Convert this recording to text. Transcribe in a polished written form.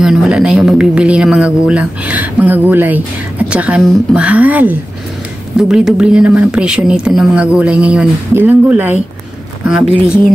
Wala na yung mabibili ng mga gulay. At saka mahal. Dubli-dubli na naman ang presyo nito ng mga gulay ngayon. Ilang gulay, mga bilihin.